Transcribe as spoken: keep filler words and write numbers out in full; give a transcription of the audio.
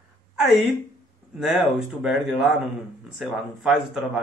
Aí, né, o Stuhlberger lá não, sei lá, não faz o trabalho.